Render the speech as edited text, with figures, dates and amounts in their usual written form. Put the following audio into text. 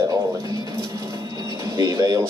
Olli. Viive ei ollut.